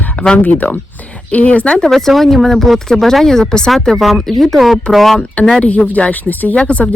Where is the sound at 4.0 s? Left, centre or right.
Centre.